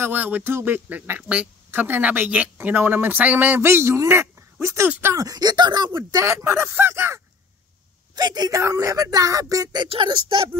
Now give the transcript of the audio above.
We're too big, đặc biệt, không thể nào bị diệt. You know what I'm saying, man? V-Unit, we still strong. You thought I was dead, motherfucker? 50 don't never die, bitch. They try to step.